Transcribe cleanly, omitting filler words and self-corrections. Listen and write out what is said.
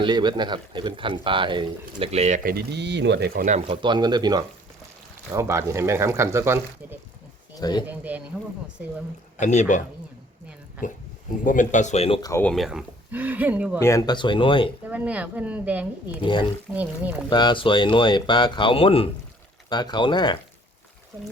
เละเบิดนะครับให้เพิ่นคั่นปลาให้แหลกๆให้ดีๆนวดให้เขาน้ำเขาต้อนกันเด้อพี่น้องเอาบาดนี้ให้แมงหำคั่นซะก่อน เด็กๆสี ใส่ แดงๆนี่เขาบ่ฮู้ชื่อว่ามัน อันนี้บ่ ปลาขาวอีหยังแม่นค่ะ บ่แม่นปลาสวยนกเขาบ่แม่หำ แม่นอยู่บ่ แม่นปลาสวยน้อย แต่ว่าเนื้อเพิ่นแดงดีๆ แม่น นิ่มๆ ปลาสวยน้อยปลาขาวมุ่นปลาขาวหน้า เพิ่น